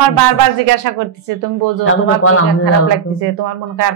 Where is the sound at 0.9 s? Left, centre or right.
Right.